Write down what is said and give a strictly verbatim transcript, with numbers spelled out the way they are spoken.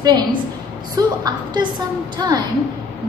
Friends, so after some time,